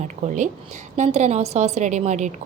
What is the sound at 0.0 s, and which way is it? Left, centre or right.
A woman's voice, right.